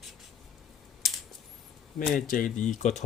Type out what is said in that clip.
แม่เจดีย์กท.